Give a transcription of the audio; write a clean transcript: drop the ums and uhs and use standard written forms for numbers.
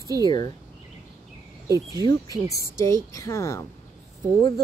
Fear, if you can stay calm for the